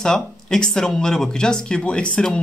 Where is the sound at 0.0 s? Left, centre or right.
Centre.